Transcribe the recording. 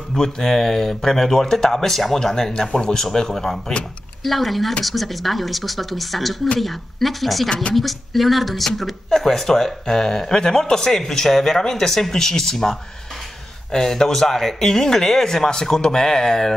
Premere due volte tab e siamo già in Apple VoiceOver come eravamo prima. Laura Leonardo, scusa per sbaglio, ho risposto al tuo messaggio. Uno degli app. Netflix Ecco. Italia, Leonardo, nessun problema. E questo è, vedete, è molto semplice, è veramente semplicissima da usare in inglese, ma secondo me.